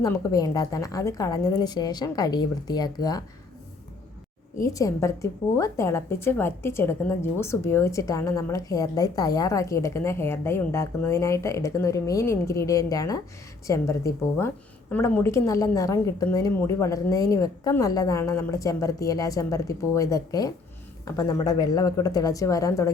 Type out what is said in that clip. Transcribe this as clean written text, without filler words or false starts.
നമുക്ക് വേണ്ടാത്തതാണ്. അത് കളഞ്ഞതിന് ശേഷം കഴുകി വൃത്തിയാക്കുക. ഈ ചെമ്പരത്തിപ്പൂവ് തിളപ്പിച്ച് വറ്റിച്ചെടുക്കുന്ന ജ്യൂസ് ഉപയോഗിച്ചിട്ടാണ് നമ്മൾ ഹെയർ ഡൈ തയ്യാറാക്കിയെടുക്കുന്ന. ഹെയർ ഡൈ ഉണ്ടാക്കുന്നതിനായിട്ട് എടുക്കുന്ന ഒരു മെയിൻ ഇൻഗ്രീഡിയന്റാണ് ചെമ്പരത്തിപ്പൂവ്. നമ്മുടെ മുടിക്ക് നല്ല നിറം കിട്ടുന്നതിനും മുടി വളരുന്നതിനുമൊക്കെ നല്ലതാണ് നമ്മുടെ ചെമ്പരത്തി ഇല, ചെമ്പരത്തിപ്പൂവ് ഇതൊക്കെ. അപ്പം നമ്മുടെ വെള്ളമൊക്കെ ഇവിടെ തിളച്ച് വരാൻ തുടങ്ങി.